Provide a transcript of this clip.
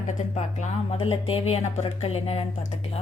பண்ணுறதுன்னு பார்க்கலாம். முதல்ல தேவையான பொருட்கள் என்னென்னு பார்த்துக்கலாம்.